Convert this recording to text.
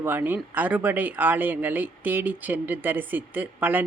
பெருமானின் அறுபடை ஆலயங்களை தேடிச் சென்று தரிசித்து பலன்.